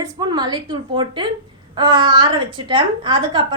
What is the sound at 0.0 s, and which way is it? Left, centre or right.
A woman's voice, centre.